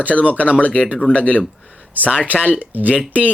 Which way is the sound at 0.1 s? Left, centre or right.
Left.